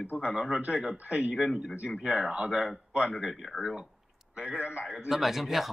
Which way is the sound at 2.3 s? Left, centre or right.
Right.